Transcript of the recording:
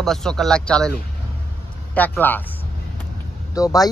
200 કલાક ચાલેલું tech class. તો ભાઈ.